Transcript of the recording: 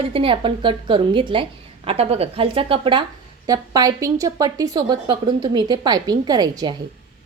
पद्धतीने आपण कट करून घेतलाय. आता बघा, खालचा कपडा त्या पायपिंगच्या पट्टीसोबत पकडून तुम्ही इथे पायपिंग करायची आहे.